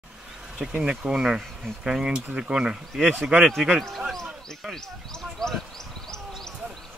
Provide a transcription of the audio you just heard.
Checking the corner. He's going into the corner. Yes, you got it, you got it. You got it.